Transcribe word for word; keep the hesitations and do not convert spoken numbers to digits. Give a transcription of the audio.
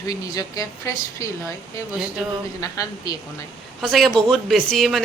ধুই নিজকে fresh feel হয়, সেই বস্তুটোৰ নিচিনা শান্তি একো নাই। সঁচাকৈ বহুত বেছি মানে।